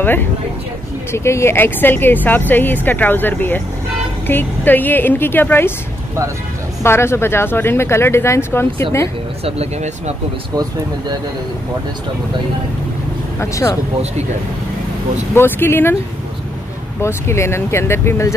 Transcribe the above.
है, ठीक है। ये एक्सेल के हिसाब से ही इसका ट्राउज़र भी है, ठीक। तो ये इनकी क्या प्राइस? 1250। 1250। और इनमें कलर डिज़ाइन कौन कितने? सब लगे हुए। इसमें आपको विस्कोस में मिल जाएगा, बॉर्डर स्टफ होता है। अच्छा, इसको बोस्की कहते हैं। बोस्की लिनन, बोस्की लिनन के अंदर भी मिल।